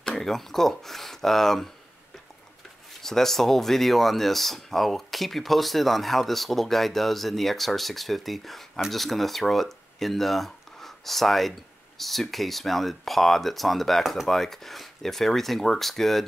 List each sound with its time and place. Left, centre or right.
0.0 s speech: centre
2.9 s speech: centre